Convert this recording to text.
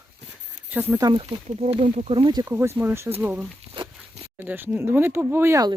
Зараз ми там їх попробуємо покормити, когось, може, ще зловимо. Ідеш. Вони побоялися.